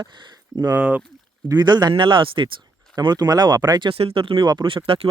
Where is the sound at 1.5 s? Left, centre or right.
Right.